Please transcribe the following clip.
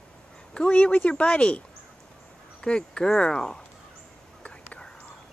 Go eat with your buddy. Good girl. Good girl.